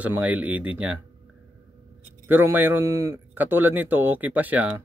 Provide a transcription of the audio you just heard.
Sa mga LED niya. Pero mayroon katulad nito, okay pa siya.